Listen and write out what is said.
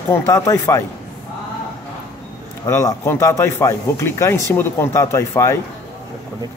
Contato Wi-Fi. Olha lá, contato Wi-Fi. Vou clicar em cima do contato Wi-Fi.